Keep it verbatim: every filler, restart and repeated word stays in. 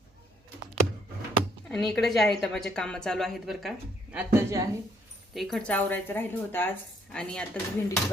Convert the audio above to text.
आणि इकडे जे आहे तर माझे कामं चालू आहेत बरं का. आता जे आहे ते इकडचं आवरायचं राहिलं होतं आज आणि आताच भेंडीची.